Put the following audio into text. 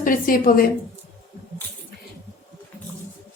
Присипали.